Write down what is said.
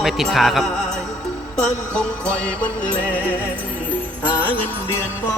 ไม่ติดขาครับ บ้านของข่อยมันแรง หาเงินเดือนบ่